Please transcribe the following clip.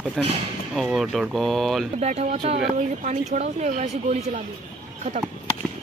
पता नहीं। और डॉट बॉल। बैठा हुआ था और वहीं से पानी छोड़ा उसने, वैसे गोली चला दी, खत्म।